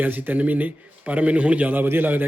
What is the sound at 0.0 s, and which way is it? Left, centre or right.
A man's voice, right.